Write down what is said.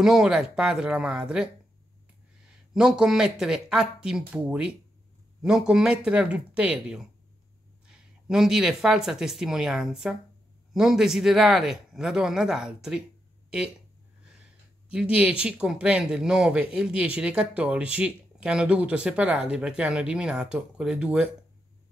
Onora il padre e la madre, non commettere atti impuri, non commettere adulterio, non dire falsa testimonianza, non desiderare la donna d'altri. E il 10 comprende il 9 e il 10 dei cattolici, che hanno dovuto separarli perché hanno eliminato quelle due.